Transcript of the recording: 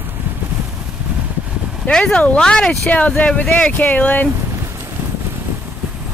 There's a lot of shells over there, Kaylin.